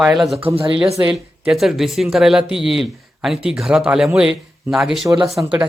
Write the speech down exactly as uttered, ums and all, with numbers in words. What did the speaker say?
पायाला जखम झालेली असेल, त्याचं ड्रेसिंग करायला ती येईल आणि ती घरात आल्यामुळे नागेश्वरला संकटाची.